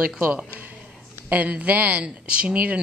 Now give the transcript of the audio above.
Really cool. And then she needed